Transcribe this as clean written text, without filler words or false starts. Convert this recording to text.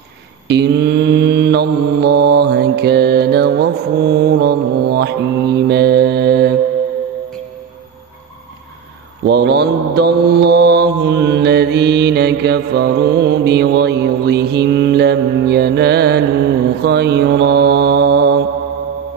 إن الله كان غفورا رحيما. ورد الله الذين كفروا بغيظهم لم ينالوا خيرا.